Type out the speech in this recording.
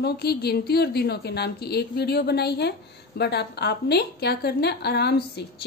की गिनती और दिनों के नाम की एक वीडियो बनाई है, बट आपने क्या करना है, आराम से।